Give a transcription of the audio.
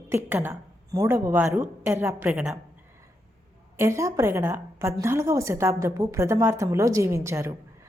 తిక్కన, మూడవ వారు ఎర్రాప్రగడ. ఎర్రాప్రగడ 14వ శతాబ్దపు ప్రథమార్థములో జీవించారు.